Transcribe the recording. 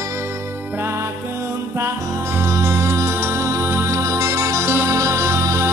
Pra cantar.